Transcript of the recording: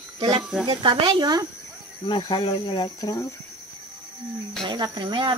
Del cabello, ¿eh? Me jaló de la trenza. Es la primera.